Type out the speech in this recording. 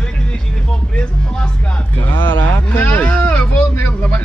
Dirigindo e for preso, eu tô lascado. Caraca, velho. Não, eu vou nele.